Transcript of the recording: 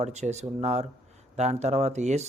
చేసి ఉన్నారు. దాని తర్వాత యేసు.